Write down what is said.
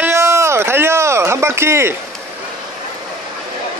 달려! 달려! 한 바퀴!